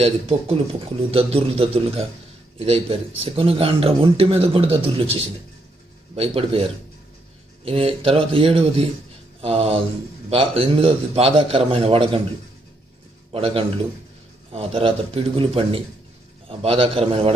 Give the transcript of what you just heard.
అది పొక్కులు పొక్కులు దద్దుర్లు దద్దుర్లుగా ఇదైపోయారు. శకునగాండ్ర ఒంటి మీద కూడా దద్దుర్లు వచ్చేసింది, భయపడిపోయారు. తర్వాత ఏడవది, ఎనిమిదవది బాధాకరమైన వడగండ్లు, తర్వాత పిడుగులు పన్ని బాధాకరమైన.